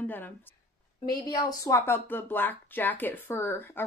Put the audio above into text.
Denim. Maybe I'll swap out the black jacket for a